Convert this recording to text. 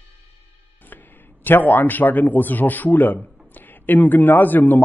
Terroranschlag in russischer Schule. Im Gymnasium Nr.